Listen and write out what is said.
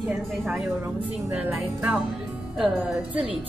今天非常有荣幸的来到这里。